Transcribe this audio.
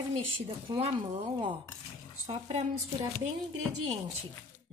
Mexida com a mão, ó, só pra misturar bem o ingrediente.